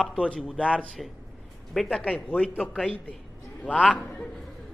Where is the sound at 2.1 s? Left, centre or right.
Centre.